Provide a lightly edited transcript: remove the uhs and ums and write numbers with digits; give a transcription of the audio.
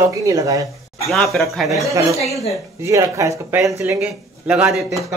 Lock ही नहीं लगाया, यहाँ पे रखा है, चलो ये रखा है, इसको पैदल चलेंगे, लगा देते हैं इसका।